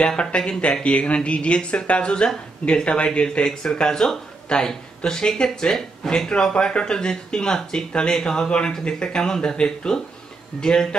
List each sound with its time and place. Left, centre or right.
0.0 s speech: left